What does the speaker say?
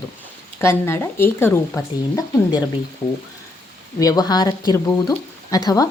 ಕನ್ನಡ ಏಕರೂಪತೆಯಿಂದ ಹೊಂದಿರಬೇಕು. ವ್ಯವಹಾರಕ್ಕಿರ್ಬೋದು ಅಥವಾ.